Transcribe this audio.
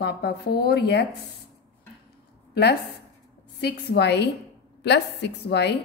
அப்போ 4x plus 6y plus 6y.